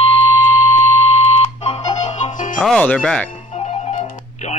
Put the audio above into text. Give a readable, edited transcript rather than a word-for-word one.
Oh, they're back.